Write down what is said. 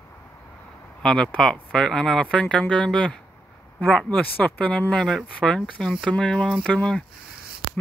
On a pot, folks, and I think I'm going to wrap this up in a minute, folks, and to move on to my